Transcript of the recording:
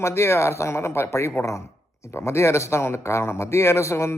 மத்திய அரசாங்கம் மேலே பழி போடுறாங்க. இப்போ மத்திய அரசு தான் வந்து காரணம். மத்திய அரசு வந்து.